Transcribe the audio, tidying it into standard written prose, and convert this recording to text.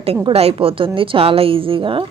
Cutting కూడా అయిపోతుంది చాలా ఈజీగా.